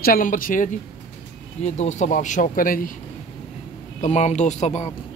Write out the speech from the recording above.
बच्चा नंबर 6 है जी। ये दोस्त अब आप शौक करें जी, तमाम दोस्त अब आप।